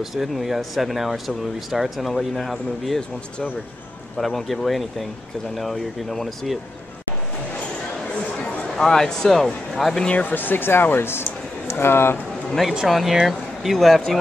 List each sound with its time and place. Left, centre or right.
0.0 s speech: centre
4.2 s speech: centre
8.7 s speech: centre
10.0 s speech: left
10.3 s speech: left
12.8 s speech: centre